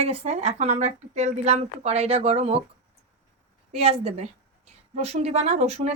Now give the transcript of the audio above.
গেছে। এখন আমরা একটু তেল দিলাম, একটু কড়াইটা গরম হোক। পেঁয়াজ দেবে, রসুন দিবা না, রসুনের।